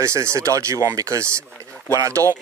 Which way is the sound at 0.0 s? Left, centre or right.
Right.